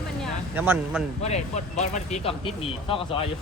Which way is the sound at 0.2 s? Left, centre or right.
Centre.